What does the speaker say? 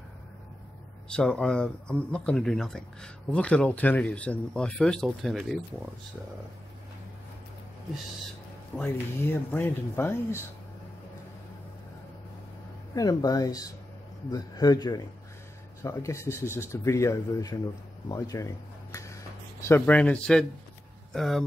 So I'm not going to do nothing. I've looked at alternatives, and my first alternative was this lady here, Brandon Bays. Brandon Bays, her journey. So I guess this is just a video version of my journey. So Brandon said,